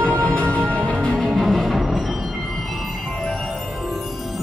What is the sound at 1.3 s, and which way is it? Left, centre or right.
Music, centre.